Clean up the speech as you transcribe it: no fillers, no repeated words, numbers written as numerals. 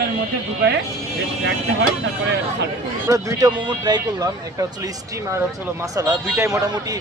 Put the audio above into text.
মধ্যে ঢুকায় রাখতে হয়, তারপরে সার্ভ করি। আমরা দুইটা মোমো ট্রাই করলাম, একটা হচ্ছিল স্টিম আর হচ্ছিল মাসালা, দুইটাই মোটামুটি।